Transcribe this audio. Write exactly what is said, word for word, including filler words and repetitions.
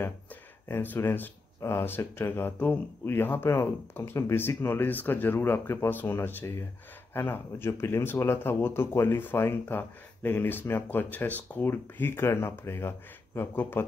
Insurance sector का। तो यहाँ पर कम से कम बेसिक नॉलेज इसका ज़रूर आपके पास होना चाहिए, है ना। जो प्रीलिम्स वाला था वो तो क्वालिफाइंग था, लेकिन इसमें आपको अच्छा स्कोर भी करना पड़ेगा, तो आपको पता।